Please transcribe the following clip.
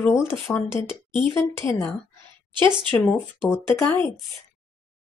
Roll the fondant even thinner, just remove both the guides.